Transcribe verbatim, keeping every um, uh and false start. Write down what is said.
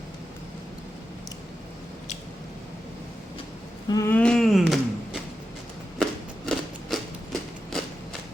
อืม